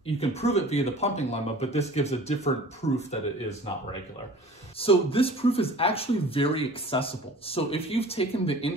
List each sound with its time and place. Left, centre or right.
0.0 s speech: centre
4.7 s speech: centre